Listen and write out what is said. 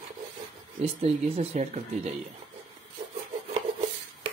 इस तरीके से सेट करते जाइए।